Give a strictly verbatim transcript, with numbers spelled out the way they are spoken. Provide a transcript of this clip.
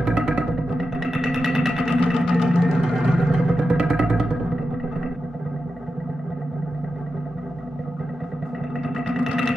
(no speech)